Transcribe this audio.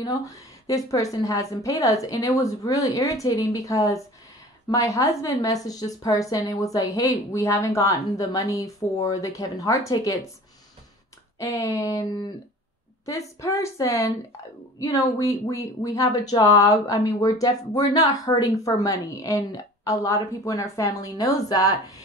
This person hasn't paid us. And it was really irritating because my husband messaged this person and was like, hey, we haven't gotten the money for the Kevin Hart tickets. And this person, we have a job. I mean, we're not hurting for money. And a lot of people in our family knows that.